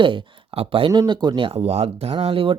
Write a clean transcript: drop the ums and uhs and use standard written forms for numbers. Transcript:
ఆ పైనున్న కొన్ని వాగ్దానాలు.